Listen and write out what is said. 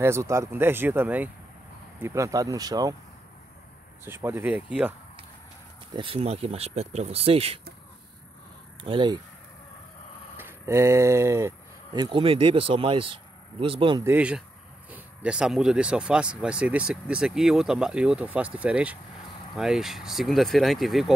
Resultado com 10 dias também de plantado no chão. Vocês podem ver aqui, ó. Até filmar aqui mais perto para vocês. Olha aí. Eu encomendei, pessoal, mais duas bandejas dessa muda desse alface. Vai ser desse aqui e outra alface diferente. Mas segunda-feira a gente vê qual.